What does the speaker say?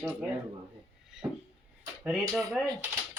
તો કર. કરી તો કર.